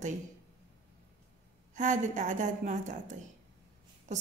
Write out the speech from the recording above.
هذه الأعداد ما تعطي.